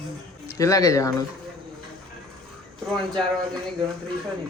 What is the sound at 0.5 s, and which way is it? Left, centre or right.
Speech, centre.